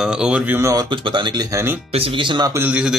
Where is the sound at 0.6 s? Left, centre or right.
Right.